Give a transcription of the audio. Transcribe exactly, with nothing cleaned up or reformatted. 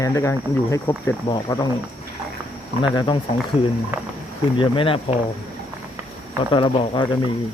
ด้วยการอยู่ให้ครบเจ็ดบ่อก็ต้อง น่าจะต้องสองคืน คืนเดียวไม่น่าพอ เพราะแต่ละบ่อก็จะมี